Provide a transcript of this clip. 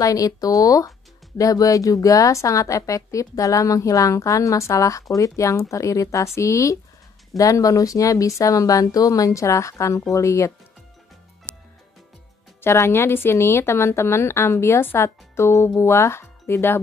Selain itu, lidah buaya juga sangat efektif dalam menghilangkan masalah kulit yang teriritasi dan bonusnya bisa membantu mencerahkan kulit. Caranya di sini teman-teman ambil satu buah lidah.